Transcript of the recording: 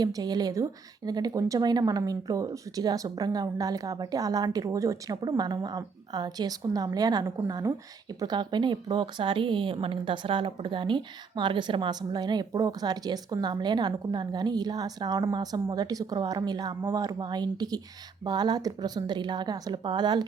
చేయలేదు. ఎందుకంటే కొంచెమైనా మనం ఇంట్లో శుచిగా శుభ్రంగా ఉండాలి కాబట్టి అలాంటి రోజు వచ్చినప్పుడు మనం చేసుకుందాంలే అని అనుకున్నాను. ఇప్పుడు కాకపోయినా ఎప్పుడో ఒకసారి మనకి దసరాలప్పుడు కానీ మార్గశిర మాసంలో అయినా ఎప్పుడో ఒకసారి చేసుకుందాంలే అని అనుకున్నాను. కానీ ఇలా శ్రావణ మాసం మొదటి శుక్రవారం ఇలా అమ్మవారు మా ఇంటికి బాలా త్రిపుర సుందరి లాగా అసలు పాదాలు.